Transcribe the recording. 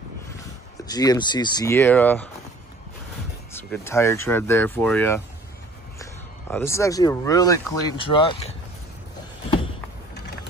The GMC Sierra. Some good tire tread there for you. This is actually a really clean truck.